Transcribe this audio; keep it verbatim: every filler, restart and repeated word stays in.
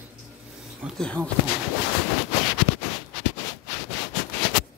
What the hell's going on?